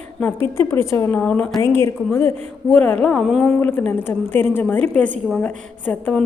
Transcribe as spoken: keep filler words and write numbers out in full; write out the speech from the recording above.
நான் பித்து பிடிச்சவன் ஆகணும். மயங்கி இருக்கும்போது ஊராரெலாம் அவங்கவுங்களுக்கு நினச்ச தெரிஞ்ச மாதிரி பேசிக்குவாங்க. செத்தவன்.